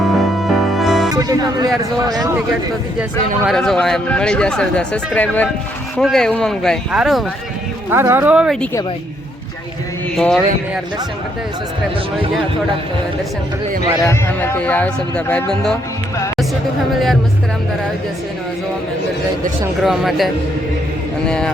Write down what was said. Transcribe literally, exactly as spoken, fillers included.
છોટું family યાર, જો entry gate તો થઈ જશે અને મારે જો આ એમ મળી જશે બધા સબસ્ક્રાઈબર. શું કે ઉમંગભાઈ? હારો હારો હારો હવે ડીકે ભાઈ. તો હવે અમે યાર દર્શન કરતા હોઈએ, સબસ્ક્રાઈબર મળી ગયા થોડાક, તો હવે દર્શન કરી લઈએ. મારા સામેથી આવે છે બધા ભાઈબંધો. છોટું ફેમિલી યાર, મસ્ત રામદાર આવી જશે અને હવે જો અમે અંદર જઈ દર્શન કરવા માટે અને.